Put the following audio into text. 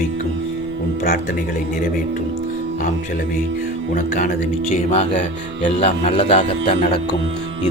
உன் பிரார்த்தனைகளை நிறைவேற்றும். ஆம் செல்லமே, உனக்கானது நிச்சயமாக எல்லாம் நல்லதாகத்தான் நடக்கும்.